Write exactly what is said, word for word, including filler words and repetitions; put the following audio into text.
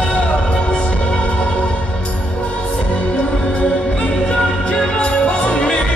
But don't give up on me.